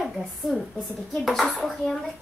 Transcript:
Assim, esse daqui deixa escorrendo aqui.